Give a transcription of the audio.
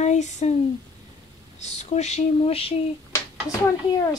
Nice and squishy mushy. This one here